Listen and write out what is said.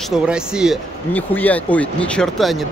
Что в России нихуя, ой, ни черта не.